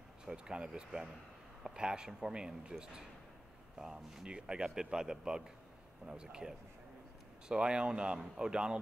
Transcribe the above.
So it's kind of just been a passion for me, and just I got bit by the bug when I was a kid. So I own O'Donnell